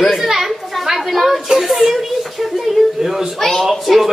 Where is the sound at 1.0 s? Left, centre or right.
Centre.